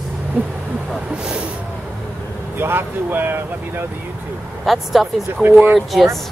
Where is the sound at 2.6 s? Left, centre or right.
Right.